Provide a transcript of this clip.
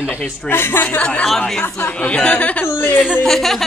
In the history of my entire life. Obviously. Okay. Clearly.